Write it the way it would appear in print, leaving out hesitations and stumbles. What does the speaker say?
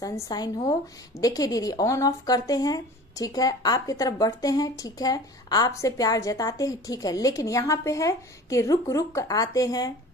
Sun sign हो। देखिए दीदी, ऑन ऑफ करते हैं, ठीक है, आपकी तरफ बढ़ते हैं, ठीक है, आपसे प्यार जताते हैं, ठीक है, लेकिन यहाँ पे है कि रुक रुक कर आते हैं।